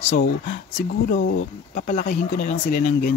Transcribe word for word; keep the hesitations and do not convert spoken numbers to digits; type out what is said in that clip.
So, siguro, papalakihin ko na lang sila ng ganyan.